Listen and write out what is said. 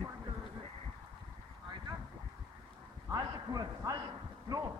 Halte kurz, halte, Flo.